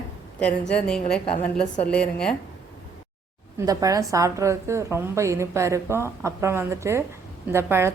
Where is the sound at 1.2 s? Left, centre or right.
Left.